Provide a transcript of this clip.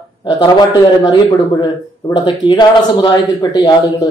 തറവാട്ടുകാരെന്നറിയപ്പെടുമ്പോൾ ഇവിടുത്തെ കീഴാള സമുദായത്തിൽപ്പെട്ട ആളുകൾ.